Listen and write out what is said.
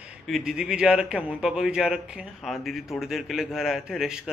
क्योंकि दीदी भी जा रखे हैं, मम्मी पापा भी जा रखे हैं। हाँ, दीदी थोड़ी देर के लिए घर आए थे रेस्ट।